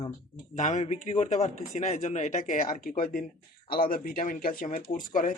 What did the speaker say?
দামে বিক্রি করতে পারতেছি না, এই জন্য এটাকে আর কি কয়েকদিন আলাদা ভিটামিন ক্যালসিয়ামের কোর্স করে।